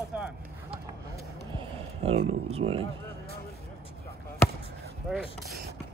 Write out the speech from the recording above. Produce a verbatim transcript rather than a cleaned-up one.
I don't know who's winning.